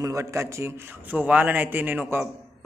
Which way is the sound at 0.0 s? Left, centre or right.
Right.